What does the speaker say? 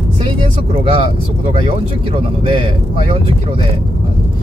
制限速度が40キロなので、まあ、40キロで、